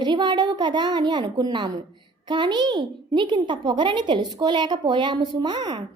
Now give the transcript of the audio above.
వెర్రివాడవు కదా అని అనుకున్నాము. కానీ నీకింత పొగరని తెలుసుకోలేకపోయాము సుమా.